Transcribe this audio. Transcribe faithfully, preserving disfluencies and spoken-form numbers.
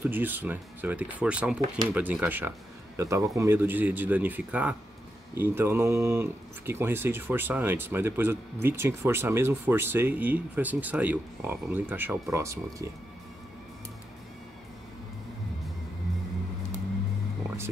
Disso, né? Você vai ter que forçar um pouquinho para desencaixar. Eu tava com medo de, de danificar, então não fiquei com receio de forçar antes, mas depois eu vi que tinha que forçar mesmo, forcei e foi assim que saiu. Ó, vamos encaixar o próximo aqui. Ó, esse